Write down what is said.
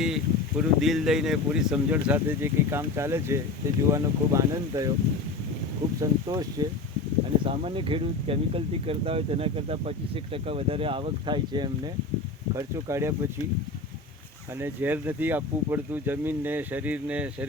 પૂરું દિલ દઈને પૂરી સમજણ સાથે જે કંઈ કામ ચાલે છે તે જોવાનો ખૂબ આનંદ થયો, ખૂબ સંતોષ છે. અને સામાન્ય ખેડૂત કેમિકલથી કરતા હોય તેના કરતાં 25-1% વધારે આવક થાય છે એમને ખર્ચો કાઢ્યા પછી, અને ઝેર નથી આપવું પડતું જમીનને, શરીરને.